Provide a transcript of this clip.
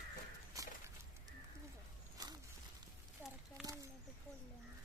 പറിക്കലല്ല, ഇത് കൊല്ലാണ്.